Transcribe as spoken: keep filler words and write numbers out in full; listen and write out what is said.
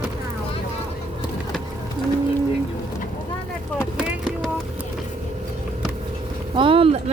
อืม ถ้าได้เปิดเพลงอยู่ อ๋อ.